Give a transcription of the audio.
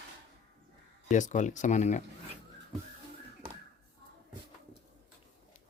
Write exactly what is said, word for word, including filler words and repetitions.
చేసుకోవాలి సమానంగా.